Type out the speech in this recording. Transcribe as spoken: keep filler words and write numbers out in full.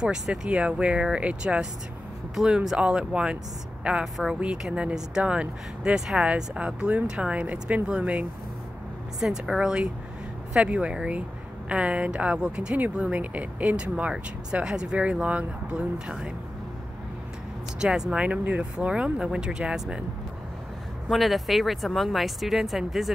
Forsythia, where it just blooms all at once uh, for a week and then is done. This has uh, bloom time. It's been blooming since early February and uh, will continue blooming into March. So it has a very long bloom time. It's Jasminum nudiflorum, the winter jasmine. One of the favorites among my students and visitors.